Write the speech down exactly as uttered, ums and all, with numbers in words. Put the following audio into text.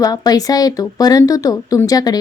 पैसा येतो, परंतु तो तुमच्याकडे.